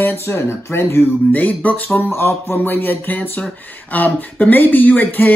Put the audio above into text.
Cancer, and a friend who made books from when you had cancer. But maybe you had cancer.